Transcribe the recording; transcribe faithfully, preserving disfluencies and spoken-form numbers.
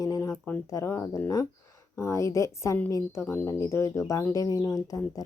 ಏನೇನು ಹಾಕ್ಕೊತಾರೋ ಅದನ್ನು. ಇದೇ ಸಣ್ಣ ಮೀನು ತೊಗೊಂಡು ಬಂದಿದ್ದರು. ಇದು ಬಾಂಗಡೆ ಮೀನು ಅಂತ ಅಂತಾರೆ.